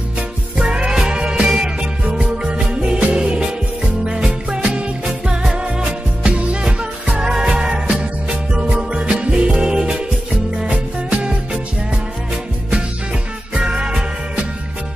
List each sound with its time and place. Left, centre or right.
0.6 s music: right
13.6 s music: right